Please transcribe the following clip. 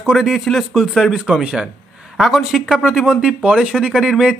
করে দিয়েছিল school service commission. এখন শিক্ষা প্রতিমন্ত্রী পরেশ অধিকারীর মেয়ে।